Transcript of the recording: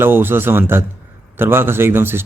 वौसं असं म्हणतात. तर बघा कसं एकदम.